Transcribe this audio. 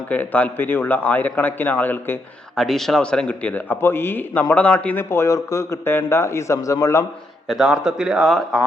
താല്പര്യമുള്ള ആയിരക്കണക്കിന് ആളുകൾക്ക് അഡീഷണൽ അവസരം കിട്ടിയത്. അപ്പോൾ ഈ നമ്മുടെ നാട്ടിൽ നിന്ന് പോയവർക്ക് കിട്ടേണ്ട ഈ സംസം വെള്ളം യഥാർത്ഥത്തിൽ ആ